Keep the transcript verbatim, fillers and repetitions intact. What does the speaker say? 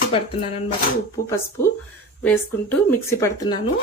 పడుతున్నాను అనమాట. ఉప్పు పసుపు వేసుకుంటూ మిక్సీ పడుతున్నాను.